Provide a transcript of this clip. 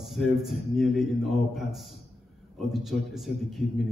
Served nearly in all parts of the church except the kid ministry.